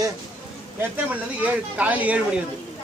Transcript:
எத்தனை மணிலேருந்து? 7, காலையில் 7 மணி வந்து.